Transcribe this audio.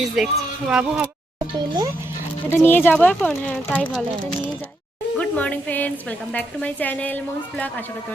দেখছি বাবু হবে পেলে এটা নিয়ে যাবো এখন। হ্যাঁ, তাই ভালো, এটা নিয়ে যাই। Good morning friends, welcome back to my channel Moun's blog. আশা করি।